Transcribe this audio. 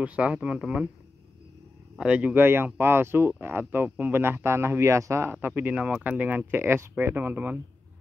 Susah teman-teman. Ada juga yang palsu atau pembenah tanah biasa tapi dinamakan dengan CSP teman-teman.